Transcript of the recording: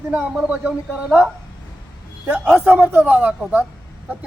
अंमलबजावणी करायला ते असमर्थता दाखवतात. तर.